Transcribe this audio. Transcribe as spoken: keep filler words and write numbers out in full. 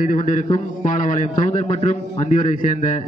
செய்து கொண்டிருக்கும் பாலவாளையம் சவுந்தர் மற்றும் அந்தியூரை சேர்ந்த.